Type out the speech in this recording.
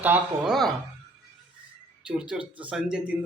Stock ಚೂರು ಚೂರು ಸಂಜೆ ತಿಂದು.